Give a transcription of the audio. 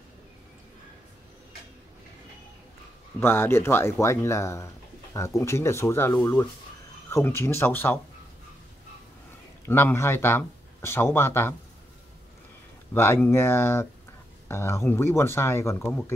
Và điện thoại của anh là cũng chính là số Zalo luôn, 0966 528 638. Và anh Hùng Vĩ Bonsai còn có một cái.